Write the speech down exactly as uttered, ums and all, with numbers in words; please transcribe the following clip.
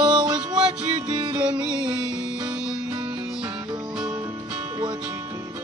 Oh, it's what you do to me. Oh, what you do.